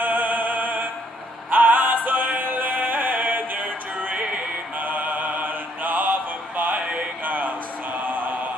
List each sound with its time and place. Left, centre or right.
0.0 s music: right
7.2 s a sound: right
8.0 s mantra: right